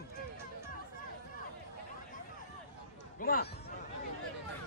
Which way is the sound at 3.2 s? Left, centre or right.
Left.